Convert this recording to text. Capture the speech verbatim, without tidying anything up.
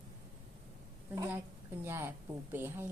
คุณยายคุณยายปูเป๋ให้